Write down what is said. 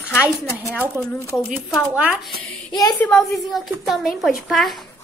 Raiz, na real, que eu nunca ouvi falar. E esse mousezinho aqui também pode par.